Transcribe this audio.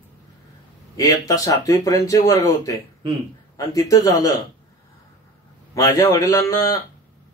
इयत्ता 7वीपर्यंतचे वर्ग होते. आणि तिथं झालं, माझ्या वडिलांना.